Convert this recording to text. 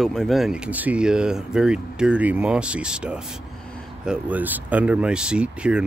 Out my van, you can see very dirty, mossy stuff that was under my seat here in